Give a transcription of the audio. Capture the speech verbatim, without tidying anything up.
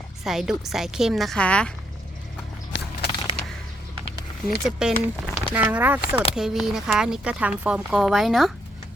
สายดุสายเข้มนะคะ อันนี้จะเป็นนางรากสดเทวีนะคะ นี่ก็ทำฟอร์มกอไว้เนาะ